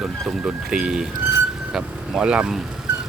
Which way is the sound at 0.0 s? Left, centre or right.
Centre.